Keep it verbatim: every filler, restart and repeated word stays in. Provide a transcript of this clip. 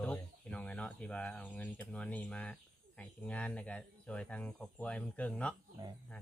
ตุกพี่น้องเนาะที่ว่าเอาเงินจำนวนนี้มาให้ทีมงานแล้วก็ช่วยทางครอบครัวไอ้มันเกิงเนาะ แม่ อ่า